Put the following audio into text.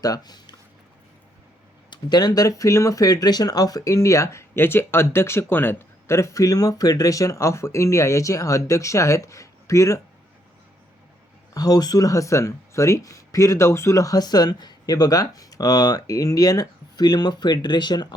त्यानंतर film federation of India याचे अध्यक्ष कोण आहेत? तर film federation of India याचे अध्यक्ष आहेत फिर हौसुल हसन, सॉरी, फिरदौसुल हसन. हे बघा, Indian film federation.